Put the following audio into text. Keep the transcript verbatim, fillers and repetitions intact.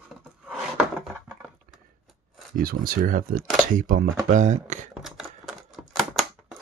These ones here have the tape on the back.